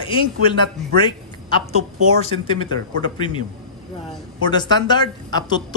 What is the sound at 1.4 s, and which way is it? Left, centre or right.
A man's voice, centre.